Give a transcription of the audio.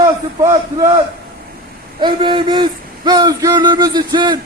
Siyasi partiler emeğimiz ve özgürlüğümüz için.